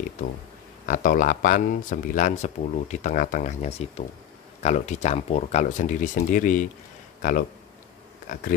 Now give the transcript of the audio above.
Itu. Atau 8, 9, 10 di tengah-tengahnya situ. Kalau dicampur, kalau sendiri-sendiri, kalau.